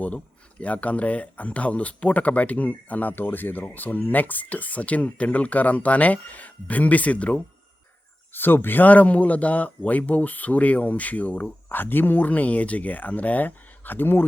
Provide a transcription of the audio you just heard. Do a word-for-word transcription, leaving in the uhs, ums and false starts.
ಯಾಕಂದರೆ ಅಂತಹ ಒಂದು ಸ್ಫೋಟಕ ಬ್ಯಾಟಿಂಗನ್ನು ತೋರಿಸಿದರು. ಸೊ ನೆಕ್ಸ್ಟ್ ಸಚಿನ್ ತೆಂಡೂಲ್ಕರ್ ಅಂತಾನೆ ಬಿಂಬಿಸಿದರು. ಸೊ ಬಿಹಾರ ಮೂಲದ ವೈಭವ್ ಸೂರ್ಯವಂಶಿಯವರು ಹದಿಮೂರನೇ ಏಜಿಗೆ, ಅಂದರೆ ಹದಿಮೂರು.